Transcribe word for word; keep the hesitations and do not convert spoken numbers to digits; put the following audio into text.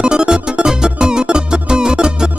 (no speech)